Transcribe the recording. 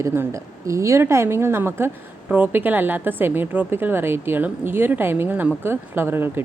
വരുന്നുണ്ട്. ഈ ഒരു ടൈമിങ്ങിൽ നമുക്ക് ട്രോപ്പിക്കൽ അല്ലാത്ത സെമി ട്രോപ്പിക്കൽ വെറൈറ്റികളും ഈ ഒരു ടൈമിങ്ങിൽ നമുക്ക് ഫ്ലവറുകൾ കിട്ടും.